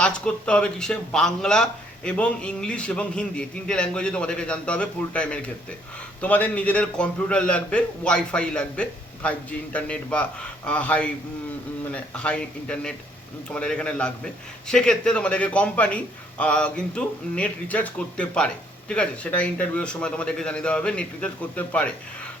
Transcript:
কাজ করতে হবে কিসে? বাংলা এবং ইংলিশ এবং হিন্দি, এই তিনটে ল্যাঙ্গুয়েজে তোমাদেরকে জানতে হবে ফুল টাইমের ক্ষেত্রে। তোমাদের নিজেদের কম্পিউটার লাগবে, ওয়াইফাই লাগবে, 5G internet বা হাই মানে হাই ইন্টারনেট তোমাদের এখানে লাগবে। সেক্ষেত্রে তোমাদেরকে কোম্পানি কিন্তু নেট রিচার্জ করতে পারে, ঠিক আছে? সেটা ইন্টারভিউয়ের সময় তোমাদেরকে জানিয়ে দেওয়া হবে, নেট রিচার্জ করতে পারে।